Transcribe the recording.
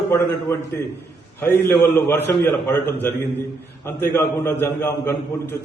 పడినటువంటి హై లెవెల్లో వర్షం ఇలా పడటం జరిగింది. అంతేకాకుండా జనగాం, గన్పూర్ నుంచి.